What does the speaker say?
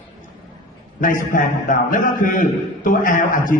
ในสแควร์ของเรา นั่นก็คือตัว L อะจี